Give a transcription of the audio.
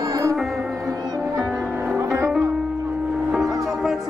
Faccio pezzo.